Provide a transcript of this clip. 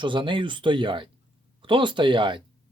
Що за нею стоять. Хто стоять?